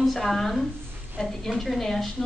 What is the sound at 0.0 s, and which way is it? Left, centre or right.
A woman's voice, centre.